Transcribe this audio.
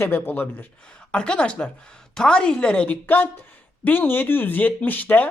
Sebep olabilir. Arkadaşlar, tarihlere dikkat. 1770'te.